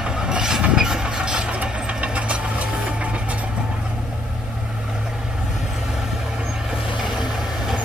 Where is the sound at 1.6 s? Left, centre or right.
Right.